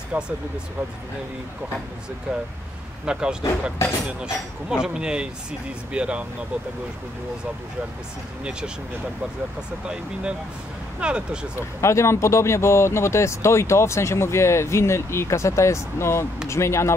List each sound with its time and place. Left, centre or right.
0.1 s speech: right
3.1 s speech: centre
8.5 s speech: centre
11.0 s speech: centre
11.8 s speech: left